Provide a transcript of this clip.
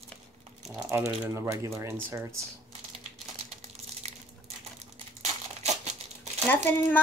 Other than the regular inserts. Nothing in